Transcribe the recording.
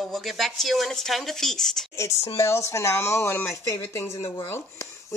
We'll get back to you when it's time to feast. It smells phenomenal, one of my favorite things in the world.